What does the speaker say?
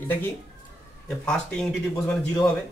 এটা কি যে ফার্স্টে ইনফিনিটি বসে মানে জিরো হবে।